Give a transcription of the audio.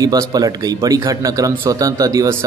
बस पलट गई। बड़ी घटनाक्रम स्वतंत्रता दिवस।